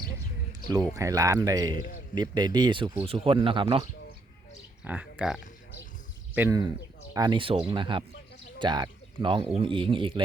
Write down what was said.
ลูกให้หลานได้ดิบได้ดีสุผู้สุคนเนาะครับเนาะ อ่ะก็ เป็นอานิสงส์นะครับ จากน้องอุ๋งอิงอีก